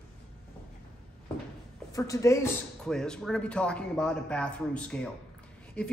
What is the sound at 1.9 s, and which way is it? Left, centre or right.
Speech, centre.